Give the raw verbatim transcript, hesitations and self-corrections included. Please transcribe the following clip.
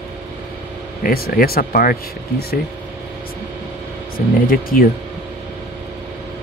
Essa, essa parte aqui você, você mede aqui, ó.